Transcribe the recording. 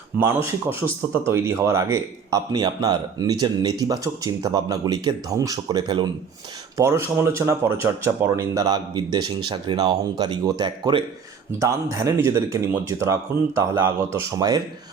মানসিক অসুস্থতা তৈরি হওয়ার আগে আপনি আপনার নিজের নেতিবাচক চিন্তাভাবনাগুলিকে ধ্বংস করে ফেলুন। পরসমালোচনা, পরচর্চা, পরনিন্দা, রাগ, বিদ্বেষ, হিংসা, ঘৃণা, অহংকার, ইগো ত্যাগ করে দান ধ্যানে নিজেদেরকে নিমজ্জিত রাখুন। তাহলে আগত সময়ের